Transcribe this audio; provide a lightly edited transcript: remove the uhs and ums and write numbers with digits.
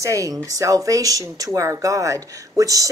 Saying, Salvation to our God, which